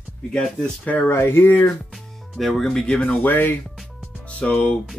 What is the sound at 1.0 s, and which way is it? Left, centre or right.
Speech, left.